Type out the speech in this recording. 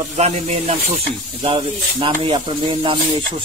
জানি মেয়ের নাম শশী, যার নামই আপনার মেয়ের নামই এই শশী।